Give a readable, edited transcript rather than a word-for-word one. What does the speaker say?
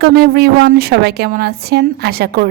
Everyone, সবাই কেমন আছেন? আশা।